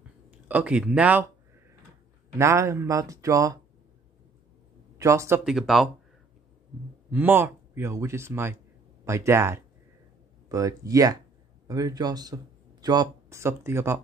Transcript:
Okay, now I'm about to draw something about Mario, which is my dad. But yeah, I'm going to draw something about.